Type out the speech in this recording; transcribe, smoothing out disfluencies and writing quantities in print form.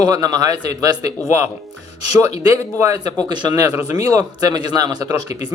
Намагається відвести увагу. Що і де відбувається, поки що не зрозуміло. Це ми дізнаємося трошки пізніше.